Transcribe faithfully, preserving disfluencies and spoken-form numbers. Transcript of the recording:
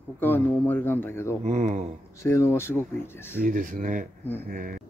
他はノーマルなんだけど、うん。性能はすごくいいです。いいですね。うん。えー。